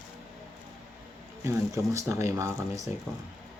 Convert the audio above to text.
Yan, kamusta kayo mga kamistiko?